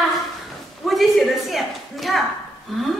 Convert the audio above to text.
我姐写的信，你看。啊？